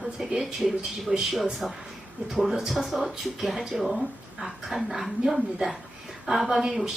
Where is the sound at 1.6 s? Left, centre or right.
Centre.